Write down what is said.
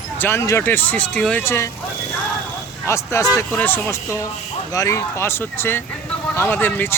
যানজটের সৃষ্টি হয়েছে। আস্তে আস্তে করে সমস্ত গাড়ি পাস হচ্ছে। আমাদের মিছিল।